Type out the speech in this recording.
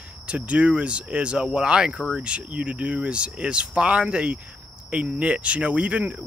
To do is what I encourage you to do is find a niche. You know, even